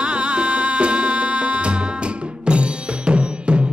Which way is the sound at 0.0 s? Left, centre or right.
Right.